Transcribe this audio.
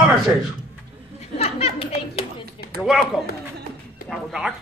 Promises. Thank you, Mr. You're welcome. Doc.